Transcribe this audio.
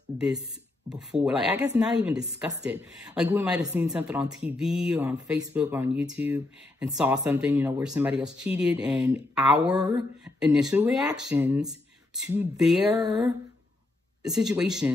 this before. Like, I guess not even discussed it. Like, we might have seen something on TV or on Facebook or on YouTube and saw something, you know, where somebody else cheated, and our initial reactions to their situation.